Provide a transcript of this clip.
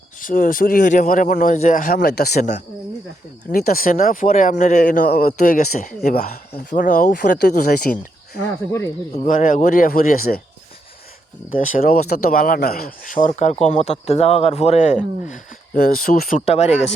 চুরি হইয়া পরে মনে হয় যে হামলাইতাছে না, নিতাছে না, পরে আপনার তুই গেছে এবার মানে উপরে তুই তো চাইছিন ঘরে গড়িয়া ফরিয়াছে। দেশের অবস্থা তো ভালো না, সরকার ক্ষমতাতে যাওয়ার পরে সুটটা বাইরে গেছে।